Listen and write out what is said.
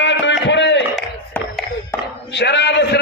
Duipudi Sharada.